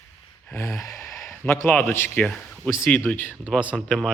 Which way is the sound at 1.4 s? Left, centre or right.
Left.